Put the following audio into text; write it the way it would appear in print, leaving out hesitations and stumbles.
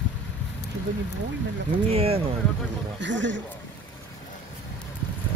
Żeby nie było ujmy dla Nie no, kurwa.